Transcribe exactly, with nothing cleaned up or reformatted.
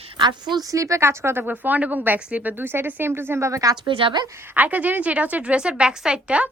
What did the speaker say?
আর ফুল স্লিপে কাজ করা থাকবে, ফ্রন্ট এবং ব্যাক স্লিপে দুই সাইডে same to same ভাবে কাজ পেয়ে যাবেন। আরেকটা জিনিস, যেটা হচ্ছে ড্রেসের ব্যাক সাইডটা।